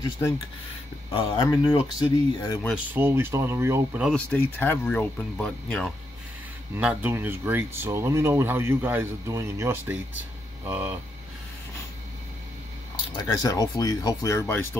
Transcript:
You think? I'm in New York City, and we're slowly starting to reopen. Other states have reopened, but, you know, not doing as great. So let me know how you guys are doing in your states. Like I said, hopefully everybody's still